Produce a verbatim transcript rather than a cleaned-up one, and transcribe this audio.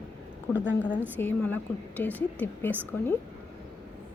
కుడతాం కదండి, సేమ్ అలా కుట్టేసి తిప్పేసుకొని.